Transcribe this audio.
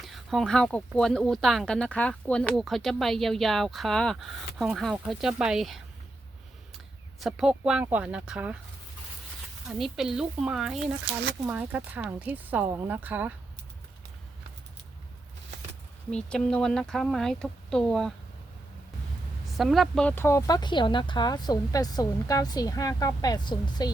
ฮองเฮากับกวนอูต่างกันนะคะ กวนอูเขาจะใบยาวๆค่ะฮองเฮาเขาจะใบ สะโพกกว้างกว่านะคะ อันนี้เป็นลูกไม้นะคะ ลูกไม้กระถางที่สองนะคะ มีจำนวนนะคะไม้ทุกตัว สำหรับเบอร์โทรป้าเขียวนะคะ 0809459804